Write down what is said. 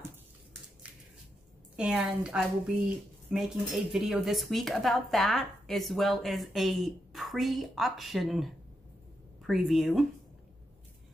And I will be making a video this week about that, as well as a pre-auction preview.